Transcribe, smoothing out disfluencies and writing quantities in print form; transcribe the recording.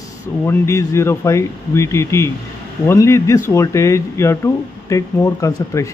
1D05 VTT. Only this voltage you have to take more concentration.